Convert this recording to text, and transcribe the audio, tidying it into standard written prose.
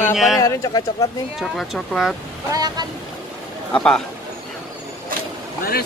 Apa nih hari ini coklat-coklat nih? Coklat-coklat. Merayakan Apa?